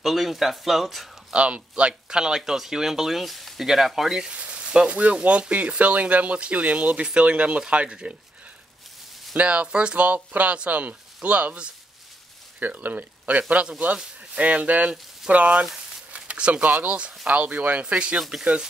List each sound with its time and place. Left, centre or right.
0.0 s speech: centre
1.3 s speech: right; by 4.3 s centre
4.3 s sizzle: right
5.5 s speech: right
9.3 s speech: right
9.9 s speech: right
12.5 s speech: right
13.2 s speech: right
16.1 s a sound: right
16.6 s speech: right
18.3 s speech: centre